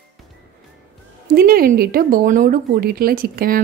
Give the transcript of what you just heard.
ഇതിന് വേണ്ടിയിട്ട് ബോണോട് കൂടിയിട്ടുള്ള ചിക്കനാണ്.